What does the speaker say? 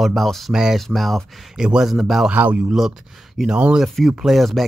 About smash mouth. It wasn't about how you looked. You know, only a few players back